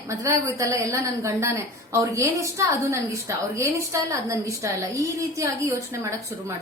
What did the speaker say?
ಮದ್ವೆ ಆಗೋಯ್ತಲ್ಲ, ಎಲ್ಲ ನನ್ ಗಂಡನೇ, ಅವ್ರಿಗೇನ್ ಇಷ್ಟ ಅದು ನನ್ಗಿಷ್ಟ, ಅವ್ರಿಗೇನ್ ಇಷ್ಟ ಇಲ್ಲ ಅದು ನನ್ಗಿಷ್ಟ ಇಲ್ಲ, ಈ ರೀತಿಯಾಗಿ ಯೋಚನೆ ಮಾಡಕ್ ಶುರು ಮಾಡ್ತಾರೆ.